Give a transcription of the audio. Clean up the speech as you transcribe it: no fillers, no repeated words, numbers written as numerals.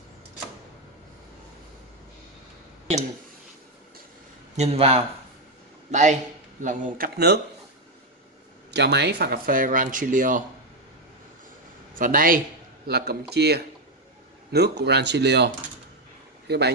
Nhìn vào đây là nguồn cấp nước cho máy pha cà phê Rancilio và đây là cụm chia nước của Rancilio. Các bạn.